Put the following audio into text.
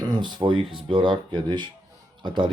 w swoich zbiorach kiedyś Atari.